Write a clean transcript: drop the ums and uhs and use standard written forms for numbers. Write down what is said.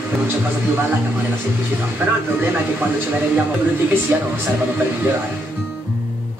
Non c'è cosa più bella che amare la semplicità. Però il problema è che quando ce ne rendiamo brutti che siano, servono per migliorare.